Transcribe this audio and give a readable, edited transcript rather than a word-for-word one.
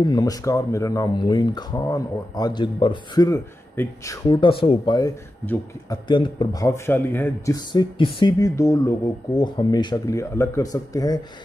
नमस्कार, मेरा नाम मोइन खान और आज एक बार फिर एक छोटा सा उपाय जो कि अत्यंत प्रभावशाली है, जिससे किसी भी दो लोगों को हमेशा के लिए अलग कर सकते हैं।